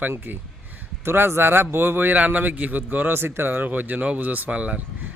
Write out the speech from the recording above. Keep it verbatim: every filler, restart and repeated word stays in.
পাঙ্কি। তোরা যারা বই বই রান্নামে গিফট গরজ ইতারা হইজ ন বুঝোস পারলার।